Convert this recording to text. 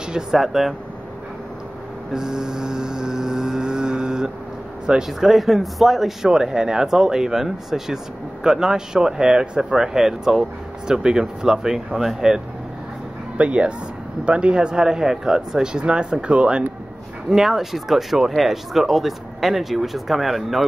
She just sat there. So she's got even slightly shorter hair now. It's all even. So she's got nice short hair, except for her head. It's all still big and fluffy on her head. But yes, Bundey has had a haircut, so she's nice and cool. And now that she's got short hair, she's got all this energy, which has come out of nowhere.